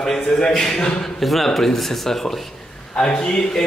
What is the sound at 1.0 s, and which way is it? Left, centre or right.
A man's voice, centre.